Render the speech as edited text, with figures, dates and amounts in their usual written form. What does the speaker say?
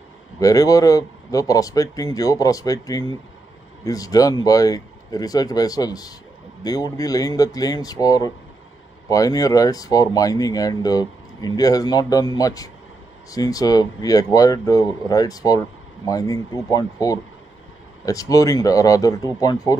Wherever the prospecting, geoprospecting is done by research vessels, they would be laying the claims for pioneer rights for mining, and India has not done much since we acquired the rights for mining 2.4, exploring rather 2.4